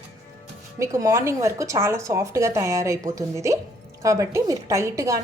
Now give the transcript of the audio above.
మీకు మార్నింగ్ వరకు చాలా సాఫ్ట్గా తయారైపోతుంది ఇది. కాబట్టి మీరు టైట్గానే.